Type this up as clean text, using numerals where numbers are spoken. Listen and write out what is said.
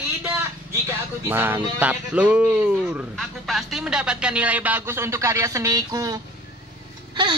Tidak, jika aku bisa Mantap, lur. Aku pasti mendapatkan nilai bagus untuk karya seniku.